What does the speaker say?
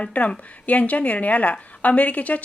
Trump यांच्या निर्णयाला अमेरिकेच्या.